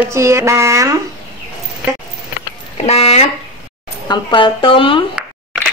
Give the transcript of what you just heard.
ជាដាមក្តាតអំពិលទុំ។